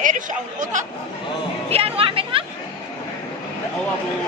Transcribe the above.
قرش أو القطط، في أنواع منها؟ لا، هو أبو.